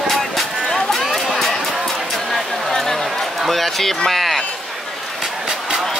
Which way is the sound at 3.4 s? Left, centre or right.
Centre.